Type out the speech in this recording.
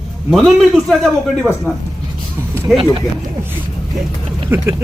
म्हणून मी दुसऱ्याच्या बोकंडी बसणार, हे योग्य नाही.